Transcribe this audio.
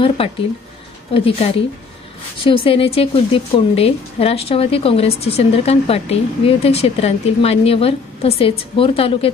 पाटील अधिकारी, शिवसेनेचे कुलदीप कोंडे, राष्ट्रवादी काँग्रेसचे चंद्रकांत पाटे, विविध क्षेत्रांतील मान्यवर तसेच भोर तालुक्यात.